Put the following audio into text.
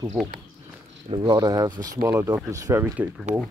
And I'd rather have a smaller dog that's very capable.